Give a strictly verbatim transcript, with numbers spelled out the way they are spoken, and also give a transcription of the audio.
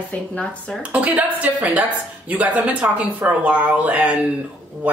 Think not, sir. Okay, that's different. That's, you guys have been talking for a while and what.